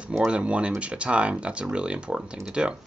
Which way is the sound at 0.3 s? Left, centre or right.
Right.